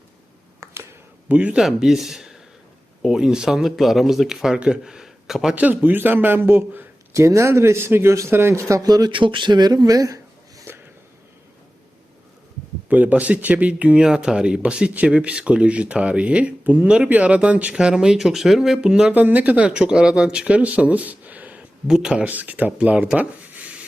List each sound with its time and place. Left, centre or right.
0.6 s a sound: right
1.3 s speech: right
1.5 s speech: centre
5.5 s a man's voice: right
7.1 s a man's voice: right
8.8 s speech: right
10.7 s a sound: right
12.9 s speech: right; by 18.8 s centre
18.8 s speech: centre
19.1 s speech: right
19.6 s speech: centre
21.8 s speech: centre
22.2 s speech: right
23.1 s rub: right